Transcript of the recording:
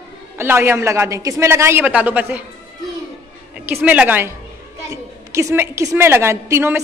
अल्लाह ये हम लगा दें, किस में लगाएं ये बता दो बस, किस में लगाएं, किस में लगाएं, तीनों में।